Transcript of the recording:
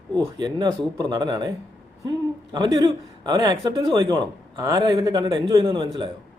ഓഹ്, എന്നാ സൂപ്പർ നടനാണേ. അവനെ ആക്സെപ്റ്റൻസ് നോക്കിക്കോണം. ആരാ ഇതൊക്കെ കണ്ടിട്ട് എൻജോയ് ചെയ്യുന്നതെന്ന് മനസ്സിലായോ?